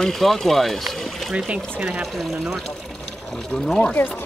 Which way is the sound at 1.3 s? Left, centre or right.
Right.